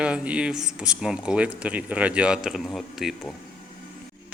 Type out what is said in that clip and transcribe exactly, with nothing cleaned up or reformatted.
І в впускному колекторі радіаторного типу.